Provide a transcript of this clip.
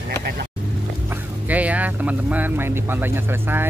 Oke ya teman-teman, main di pantainya selesai.